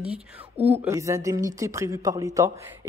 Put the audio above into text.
Ou les indemnités prévues par l'État.